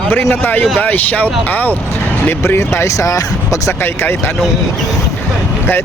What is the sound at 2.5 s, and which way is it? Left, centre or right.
Speech, left.